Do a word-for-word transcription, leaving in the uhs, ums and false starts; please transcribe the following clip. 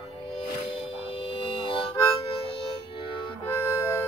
(no speech)